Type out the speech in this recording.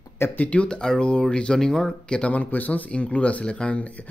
Aptitude আৰু ৰিজনিঙৰ কেইটামান questions include আছিলে, কাৰণ।